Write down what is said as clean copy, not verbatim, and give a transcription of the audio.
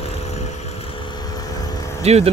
Dude, the